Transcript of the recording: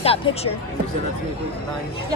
That picture. Can you send that to me, please? Yeah.